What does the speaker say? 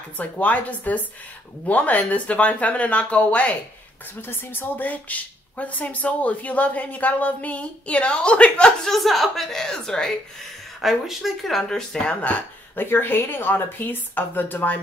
It's like, why does this woman, this divine feminine, not go away? Because we're the same soul, bitch. We're the same soul. If you love him, you gotta love me, you know? Like, that's just how it is, right? I wish they could understand that. Like, you're hating on a piece of the divine